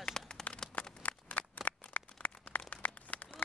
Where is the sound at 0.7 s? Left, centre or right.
Left.